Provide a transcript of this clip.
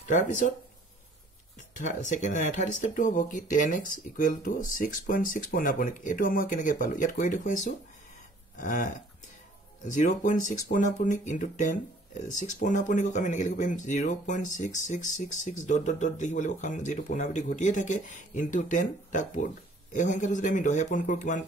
তাৰপিছত থাৰ্ড ষ্টেপটো হ'ব কি? 10x equal to 6.6 পৌনঃপুনিক। এইটো মই কেনেকৈ পালোঁ, ইয়াত কৰি দেখুৱাইছোঁ। 0.6 পৌনঃপুনিক ইণ্টু 10, 6 পৌনঃপুনিকক আমি এনেকৈ লিখিব পাৰিম, 0.6666 dot dot dot লিখিব লাগিব, কাৰণ যিটো পুনৰাবৃত্তি ঘটিয়ে থাকে, ইণ্টু 10। তাক এই সংখ্যাটো যদি আমি 10ে পূৰণ কৰোঁ, কিমান?